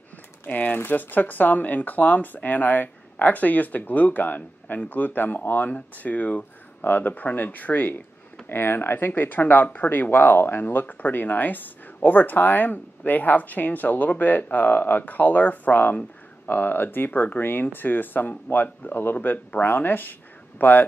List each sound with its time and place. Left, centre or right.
0.5 s speech: left